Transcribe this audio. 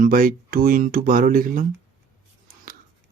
1/2 into 12 লিখলাম।